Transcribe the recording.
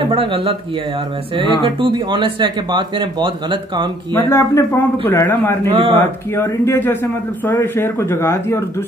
बड़ा गलत किया यार वैसे, हाँ। To be honest रह के बात करें, बहुत गलत काम किया, मतलब अपने पाँव पे कुल्हाड़ा मारने की बात की और इंडिया जैसे मतलब सोए हुए शेर को जगा दिया और।